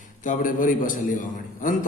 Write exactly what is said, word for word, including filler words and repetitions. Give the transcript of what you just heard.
તો આપણે ફરી પાછા લેવા માંડીએ. અંત.